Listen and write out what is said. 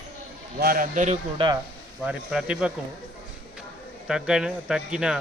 వారందరూ కూడా వారి ప్రతిభకు తగ్గిన.